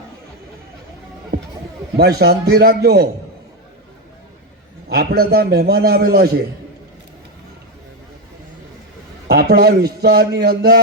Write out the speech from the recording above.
ભાઈ, શાંતિ રાખજો. આપણે ત્યાં મહેમાન આવેલા છે. આપણા વિસ્તારની અંદર.